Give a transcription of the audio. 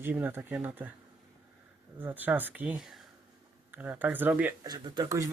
Dziwne takie na te zatrzaski. Ale ja tak zrobię, żeby to jakoś.